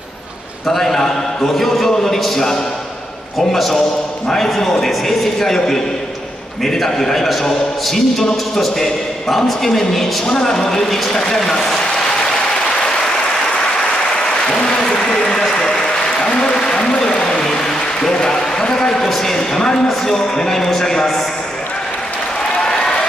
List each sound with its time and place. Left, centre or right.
0.7 s a man's voice: centre
14.1 s applause: centre
17.4 s a sound: centre
19.3 s a sound: centre
20.1 s a man's voice: centre
22.6 s run: centre